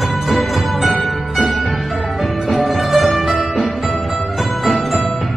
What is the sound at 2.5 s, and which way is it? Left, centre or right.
Music, centre.